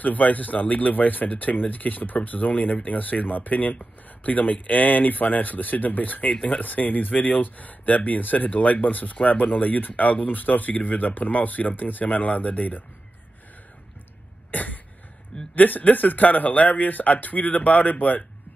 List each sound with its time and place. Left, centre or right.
0.0 s speech: left
6.3 s speech: left
6.6 s speech: left
14.5 s cough: left
15.5 s speech: left